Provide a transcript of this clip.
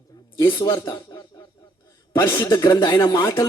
ఏ సువార్త? పరిశుద్ధ గ్రంథ. ఆయన మాటలు.